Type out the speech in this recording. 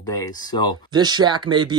Days. So this shack may be